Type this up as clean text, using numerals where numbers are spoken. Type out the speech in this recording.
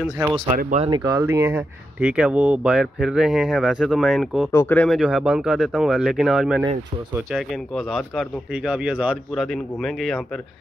हैं वो सारे बाहर निकाल दिए हैं, ठीक है, वो बाहर फिर रहे हैं। वैसे तो मैं इनको टोकरे में जो है बंद कर देता हूँ, लेकिन आज मैंने सोचा है कि इनको आज़ाद कर दूँ, ठीक है। अब ये आज़ाद पूरा दिन घूमेंगे यहाँ पर।